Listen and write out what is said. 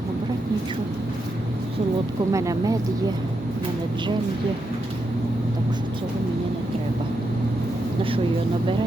Брати нічого. Солодко, у мене мед є, у мене джем є. Так що цього мені не треба. На що його набере?